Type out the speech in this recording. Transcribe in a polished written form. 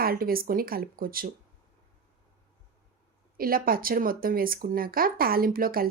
Salt వేసుకొని కలుపుకోవచ్చు. ఇలా పచ్చడి మొత్తం వేసుకున్నాక తాలింపులో.